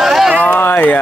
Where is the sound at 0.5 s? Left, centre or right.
Left.